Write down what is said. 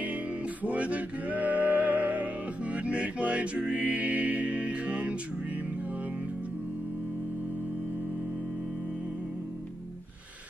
For the girl who'd make my dream come true.